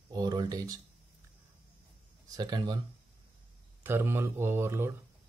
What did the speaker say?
Overvoltage. Second one, thermal overload.